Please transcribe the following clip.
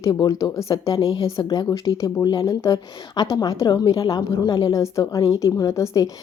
इथे बोलतो. सत्याने ह्या सगळ्या गोष्टी इथे बोलल्यानंतर आता मात्र मीराला भरून आलेलं असतं आणि ती म्हणत असते.